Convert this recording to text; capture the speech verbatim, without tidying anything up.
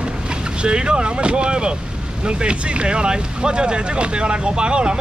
鳕鱼阁有人欲拖的无？两块四块来，我招一个这五块来五百个人。